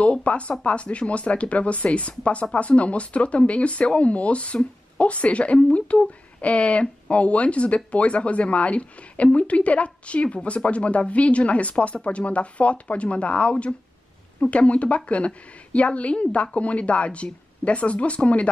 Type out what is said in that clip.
O passo a passo, deixa eu mostrar aqui pra vocês. O passo a passo não, mostrou também o seu almoço. Ou seja, é muito, ó, o antes e o depois, a Rosemary, é muito interativo. Você pode mandar vídeo na resposta, pode mandar foto, pode mandar áudio, o que é muito bacana. E além da comunidade, dessas duas comunidades,